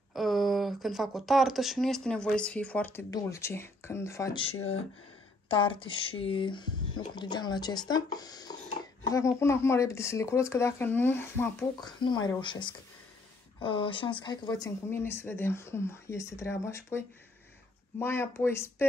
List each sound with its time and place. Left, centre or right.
0.1 s speech: centre